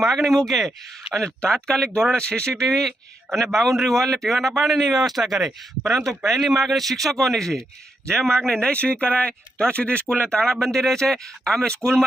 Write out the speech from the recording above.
માગણી મૂકે અને તાત્કાલિક ધોરણે સીસીટીવી અને બાઉન્ડ્રી વોલને પીવાના પાણીની વ્યવસ્થા કરે. પરંતુ પહેલી માગણી શિક્ષકોની છે. જે માગણી નહીં સ્વીકારાય તો સુધી સ્કૂલને તાળાબંધી રહેશે. અમે સ્કૂલમાં.